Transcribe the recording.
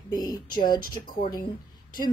Be judged according to